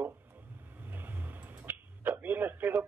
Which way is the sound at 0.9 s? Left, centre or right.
Right.